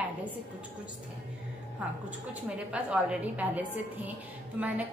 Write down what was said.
पहले से कुछ कुछ थे, हाँ कुछ कुछ मेरे पास ऑलरेडी पहले से थे, तो मैंने।